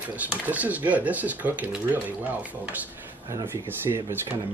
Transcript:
But this is good. This is cooking really well, folks. I don't know if you can see it, but it's kind of